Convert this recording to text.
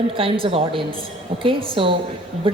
Kinds of audience. Okay, so.